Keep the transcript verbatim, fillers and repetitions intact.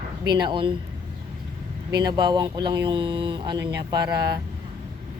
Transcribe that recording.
Binaon. Binabawang ko lang yung ano niya para.